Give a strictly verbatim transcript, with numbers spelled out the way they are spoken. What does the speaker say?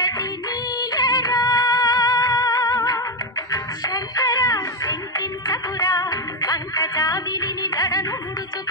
నీయరా Shankara శంకించకురా, పంకజాబిలిని జడను ముడుచు.